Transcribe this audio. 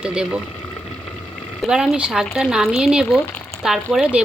দেব। এবার আমি শাকটা নামিয়ে নেব, তারপরে দেব।